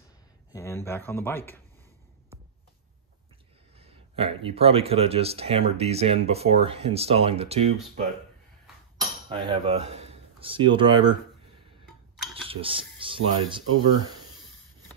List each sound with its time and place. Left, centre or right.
0.5 s speech: centre
3.8 s speech: centre
9.4 s speech: centre
12.4 s speech: centre